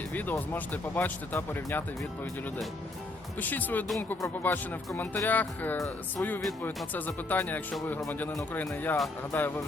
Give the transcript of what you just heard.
Відео зможете побачити та порівняти відповіді людей. Пишіть свою думку про побачене в коментарях, свою відповідь на це запитання, якщо ви громадянин України, я гадаю, ви